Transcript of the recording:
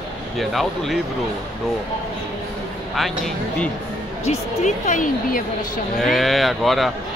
Bienal do Livro no Anhembi. Distrito Anhembi agora chama, né? É, agora.